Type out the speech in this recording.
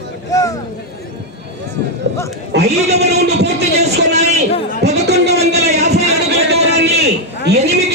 ఐదవ రౌండ్ పూర్తి చేసుకున్నాయి. 1150 అడుగుల దూరాన్ని 8.